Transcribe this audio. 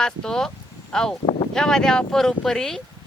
असतो. अहो हेवा देवा परोपरी.